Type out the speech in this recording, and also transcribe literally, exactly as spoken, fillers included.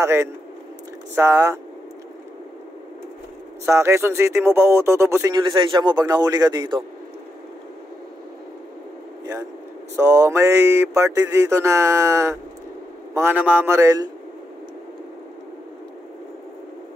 Akin sa sa Quezon City mo pa tutubusin yung lisensya mo pag nahuli ka dito. Yan. So may party dito na mga namamarel.